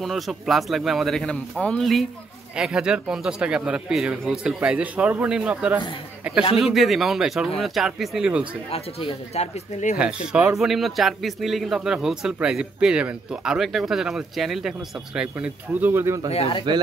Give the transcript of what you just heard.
1500 plus লাগবে। আমাদের এখানে অনলি 1050 টাকা আপনারা পেয়ে যাবেন হোলসেল প্রাইসে। সর্বনিম্ন আপনারা একটা সুযোগ দিয়ে দিই মামুন ভাই, সর্বনিম্ন 4 পিস নিলে হোলসেল। আচ্ছা ঠিক আছে, 4 পিস নিলে। হ্যাঁ, সর্বনিম্ন 4 পিস নিলে কিন্তু আপনারা হোলসেল প্রাইসে পেয়ে যাবেন। তো আরো একটা কথা, যারা আমাদের চ্যানেলটা এখনো সাবস্ক্রাইব করেনি দ্রুত করে দিবেন, পাশে বেল।